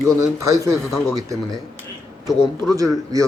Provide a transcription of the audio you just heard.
이거는 다이소에서 산 거기 때문에 조금 부러질 위험.